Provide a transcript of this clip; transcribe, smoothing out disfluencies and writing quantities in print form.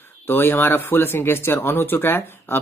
तो ये हमारा full screen gesture on हो चुका है। अब।